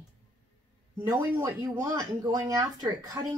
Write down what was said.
Knowing what you want and going after it, cutting